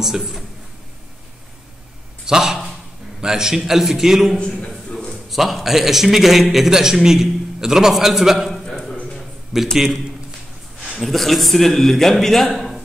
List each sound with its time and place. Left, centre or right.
0.0 s a man's voice: centre
2.2 s a man's voice: centre
4.4 s a man's voice: centre
5.3 s a man's voice: centre
8.6 s a sound: centre
9.5 s a man's voice: centre
11.0 s speech: centre
12.5 s a sound: centre